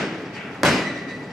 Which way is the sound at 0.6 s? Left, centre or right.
Centre.